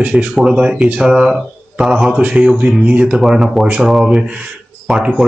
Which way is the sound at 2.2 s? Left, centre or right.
Centre.